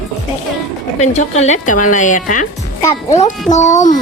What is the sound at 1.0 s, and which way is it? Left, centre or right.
Speech, left.